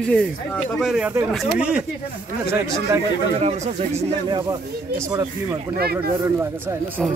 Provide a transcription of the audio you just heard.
तपाईँहरू हेर्दै हुनुहुन्छ टिभी होइन, जयकिशन दाईको एकदमै राम्रो छ। जयकिशन दाईले अब यसबाट फिल्महरू पनि अपलोड गरिरहनु भएको छ होइन।